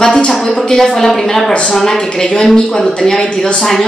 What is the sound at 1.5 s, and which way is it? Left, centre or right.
A woman's voice, left.